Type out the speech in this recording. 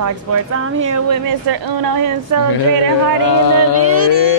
Talk Sports. I'm here with Mr. Uno himself, Jaden Hardy in the building.